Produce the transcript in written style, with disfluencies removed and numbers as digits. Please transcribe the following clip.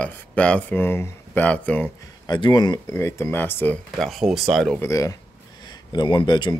Bathroom, bathroom. I do want to make the master that whole side over there. And then one bedroom.